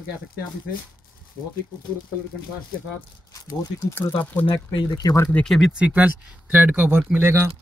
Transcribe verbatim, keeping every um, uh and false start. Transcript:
कह सकते हैं आप इसे। बहुत ही खूबसूरत कलर कंट्रास्ट के साथ, बहुत ही खूबसूरत आपको नेक पे ये देखिए वर्क देखिए, with sequence thread का वर्क मिलेगा।